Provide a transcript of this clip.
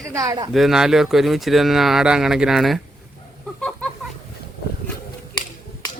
ഇത് 4 പേർക്ക് ഒരുമിച്ചിരുന്ന ആടാൻ കണക്കിനാണ്.